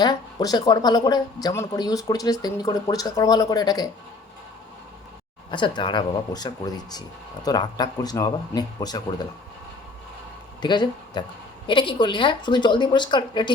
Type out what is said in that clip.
হ্যাঁ, পরিষ্কার কর ভালো করে, যেমন করে ইউজ করেছিলিস তেমনি করে পরিষ্কার কর ভালো করে এটাকে। আচ্ছা দাঁড়া বাবা, পরিষ্কার করে দিচ্ছি, অত রাগ টাগ করিস না বাবা, নে পরিষ্কার করে দিলাম, ঠিক আছে? দেখ। এটা কি করলি? হ্যাঁ, শুধু জল দিয়ে পরিষ্কার, এটা ঠিক।